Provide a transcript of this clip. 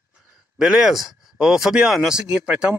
Beleza? Ô Fabiano, é o seguinte, nós estamos.